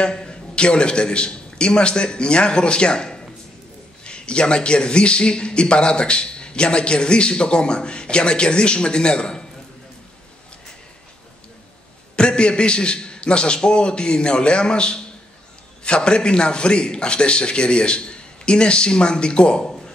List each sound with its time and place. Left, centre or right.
0.0 s a man's voice: left
12.2 s a man's voice: left